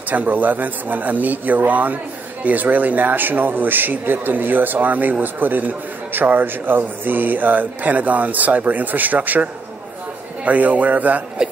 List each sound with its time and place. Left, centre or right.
0.1 s a man's voice: right